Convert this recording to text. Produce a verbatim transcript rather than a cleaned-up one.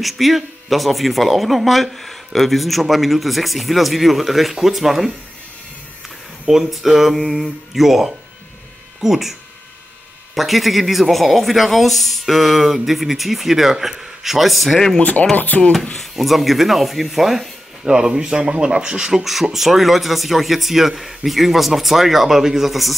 Spiel. Das auf jeden Fall auch nochmal. Äh, wir sind schon bei Minute sechs. Ich will das Video recht kurz machen. Und, ähm, ja, gut. Pakete gehen diese Woche auch wieder raus. Äh, definitiv. Hier der Schweißhelm muss auch noch zu unserem Gewinner auf jeden Fall. Ja, da würde ich sagen, machen wir einen Abschlussschluck. Sorry Leute, dass ich euch jetzt hier nicht irgendwas noch zeige, aber wie gesagt, das ist